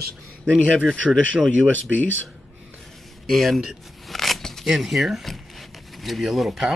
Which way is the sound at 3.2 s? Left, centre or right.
Centre.